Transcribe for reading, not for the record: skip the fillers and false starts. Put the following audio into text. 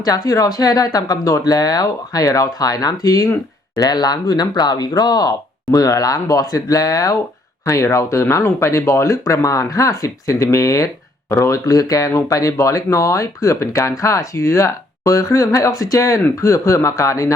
จากที่เราแช่ได้ตามกำหนดแล้ว ให้เราถ่ายน้ำทิ้ง และล้างด้วยน้ำเปล่าอีกรอบ เมื่อล้างบ่อเสร็จแล้ว ให้เราเติมน้ำลงไปในบ่อลึกประมาณ 50 เซนติเมตรโรยเกลือแกงลงไปในบ่อเล็กน้อย เพื่อเป็นการฆ่าเชื้อ เปิดเครื่องให้ออกซิเจน เพื่อเพิ่มอากาศใน